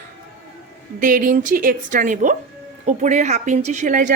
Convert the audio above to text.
1.5 ইঞ্চি extra নেব। উপরে half inch সেলাই।